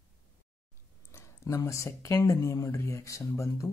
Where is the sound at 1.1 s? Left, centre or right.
Left.